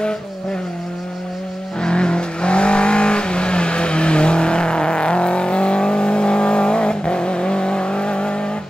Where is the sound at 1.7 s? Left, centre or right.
Left.